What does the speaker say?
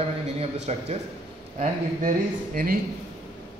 Damaging any of the structures, and if there is any